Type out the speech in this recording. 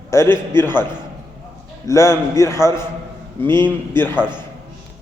Elif bir harf, Lam bir harf, Mim bir harf.